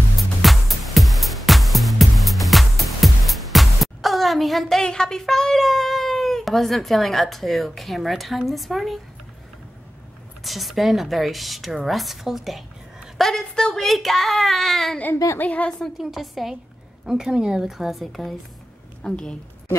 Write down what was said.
Hola, mi gente, happy Friday! I wasn't feeling up to camera time this morning. It's just been a very stressful day. But it's the weekend! And Bentley has something to say. I'm coming out of the closet, guys. I'm gay.